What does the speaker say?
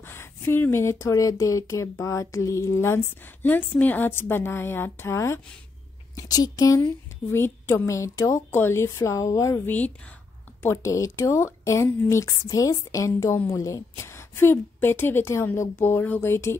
फिर मैंने थोड़े देर के बाद ली लंच। लंच में आज बनाया था chicken with tomato, cauliflower with potato and mix veg and दो मूले। फिर बैठे बैठे हम लोग बोर हो गई थी।